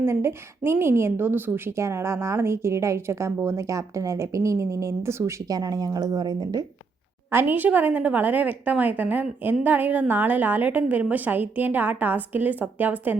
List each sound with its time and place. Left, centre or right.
0.0 s a woman's voice: right
5.5 s a woman's voice: right
7.3 s a woman's voice: right